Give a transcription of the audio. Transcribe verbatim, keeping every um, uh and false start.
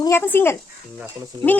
উনি এখন সিঙ্গেল? না, কোনো।